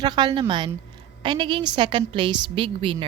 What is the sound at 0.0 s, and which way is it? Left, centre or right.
A woman's voice, centre.